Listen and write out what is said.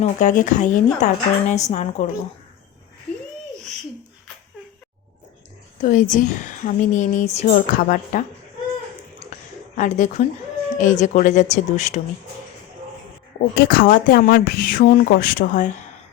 ওকে আগে খাইয়ে নিই, তারপরে নয় স্নান করব। তো এই যে আমি নিয়ে নিয়েছি ওর খাবারটা। আর দেখুন এই যে করে যাচ্ছে দুষ্টুমি। ওকে খাওয়াতে আমার ভীষণ কষ্ট হয়।